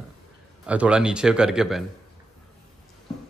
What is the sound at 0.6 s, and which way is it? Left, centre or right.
A man's voice, centre.